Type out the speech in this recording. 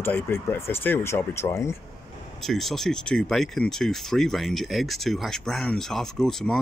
Day big breakfast here, which I'll be trying. 2 sausage, 2 bacon, 2 free-range eggs, 2 hash browns, half grilled.